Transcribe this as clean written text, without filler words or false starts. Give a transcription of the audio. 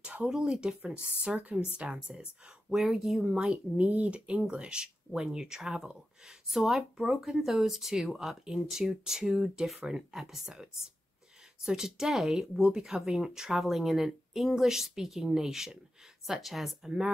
Totally different circumstances where you might need English when you travel. So I've broken those two up into two different episodes. So today we'll be covering traveling in an English-speaking nation, such as America.